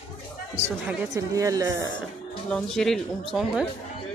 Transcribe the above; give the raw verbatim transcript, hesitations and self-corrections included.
بصوا الحاجات اللي هي اللانجيري، القمصان ده.